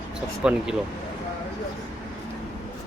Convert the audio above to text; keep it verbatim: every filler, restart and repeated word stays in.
છપ્પન કિલો.